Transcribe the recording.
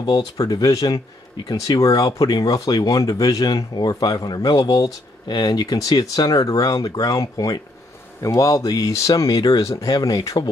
Volts per division. You can see we're outputting roughly one division or 500 millivolts, and you can see it's centered around the ground point. And while the SEM meter isn't having any trouble